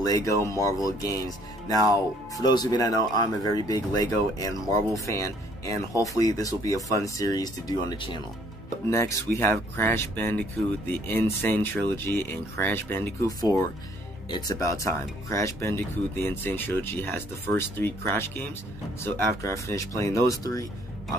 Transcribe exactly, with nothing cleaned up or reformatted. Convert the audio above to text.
Lego Marvel games. Now, for those who may not know, I'm a very big Lego and Marvel fan, and hopefully this will be a fun series to do on the channel. Up next, we have Crash Bandicoot, the N. Sane Trilogy, and Crash Bandicoot four, It's About Time. Crash Bandicoot, the N. Sane Trilogy has the first three Crash games, so after I finish playing those three, I'll